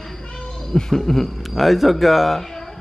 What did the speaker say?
Hi, Soka.